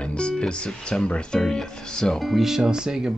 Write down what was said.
Is September 30th. So we shall say goodbye.